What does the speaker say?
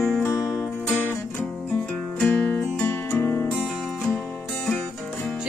J'ai